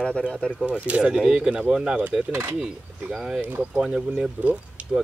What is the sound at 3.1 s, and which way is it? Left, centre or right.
Speech, centre.